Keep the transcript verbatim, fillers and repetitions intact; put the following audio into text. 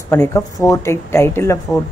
பண்ணியிருக்கேன். Four type டைட்டிலில் four.